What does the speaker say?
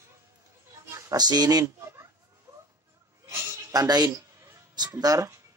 Kasih ini, tandain sebentar.